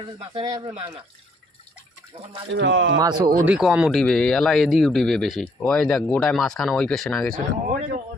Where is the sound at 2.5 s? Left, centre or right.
Right.